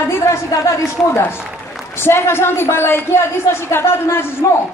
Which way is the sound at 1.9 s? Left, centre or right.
Left.